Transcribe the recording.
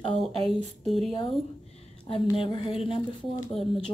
Studio. I've never heard of them before, but majority